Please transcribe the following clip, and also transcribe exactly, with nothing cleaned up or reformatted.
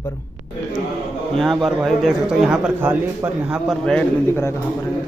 पर यहाँ पर भाई देख सकते हो यहाँ पर खाली, पर यहाँ पर रेट नहीं दिख रहा है कहाँ पर है।